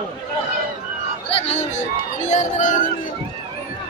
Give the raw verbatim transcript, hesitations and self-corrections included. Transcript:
अरे।